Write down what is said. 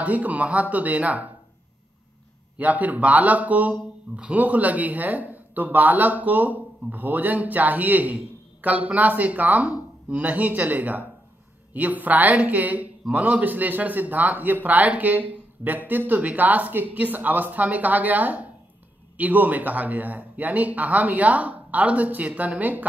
अधिक महत्व देना, या फिर बालक को भूख लगी है तो बालक को भोजन चाहिए ही, कल्पना से काम नहीं चलेगा। ये फ्रायड के मनोविश्लेषण सिद्धांत, ये फ्रायड के व्यक्तित्व विकास के किस अवस्था में कहा गया है? ईगो में कहा गया है, यानी अहम या अर्ध चेतन में।